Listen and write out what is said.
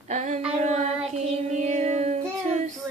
I'm rocking you to